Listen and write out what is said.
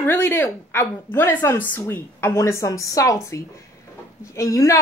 Really did. I wanted something sweet. I wanted something salty. And you know